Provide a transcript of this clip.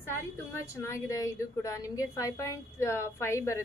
ಸ್ಯಾರಿ ತುಂಬಾ ಚೆನ್ನಾಗಿದೆ. ಇದು ಕೂಡ ನಿಮಗೆ 5.5 ಬರುತ್ತೆ.